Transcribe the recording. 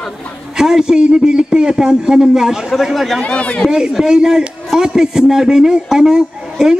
Her şeyini birlikte yapan hanımlar, beyler affetsinler beni ama.